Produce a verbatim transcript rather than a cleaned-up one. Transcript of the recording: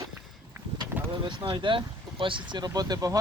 Але весна йде, по пасіці роботи багато.